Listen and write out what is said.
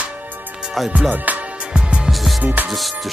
Hey, blood. Just need to just.